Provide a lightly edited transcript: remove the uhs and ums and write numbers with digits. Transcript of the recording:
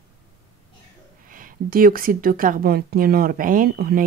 Dioxyde de carbone 42، وهنا.